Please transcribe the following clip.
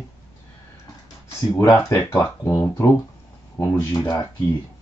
Segurar a tecla Ctrl, vamos girar aqui.